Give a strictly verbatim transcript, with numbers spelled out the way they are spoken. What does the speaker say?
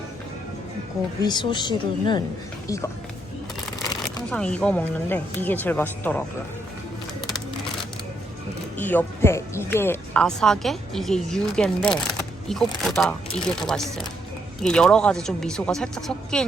그리고 미소시루는 이거. 항상 이거 먹는데 이게 제일 맛있더라고요. 그리고 이 옆에 이게 아사게, 이게 유게인데 이것보다 이게 더 맛있어요. 이게 여러 가지 좀 미소가 살짝 섞인.